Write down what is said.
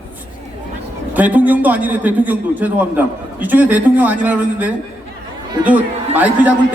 대통령도 아니래. 대통령도 죄송합니다. 이쪽에 대통령 아니라 그러는데 그래도 마이크 잡을 때.